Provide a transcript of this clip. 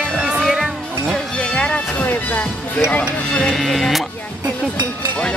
Quisieran muchos llegar a tu edad. Quisiera yo poder llegar allá. Que no sé.